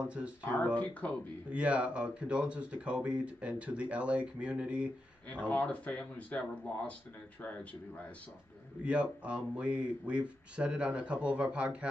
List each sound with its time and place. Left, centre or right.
0.0 s speech: centre
0.4 s speech: left
1.5 s speech: centre
5.5 s speech: centre
8.8 s speech: centre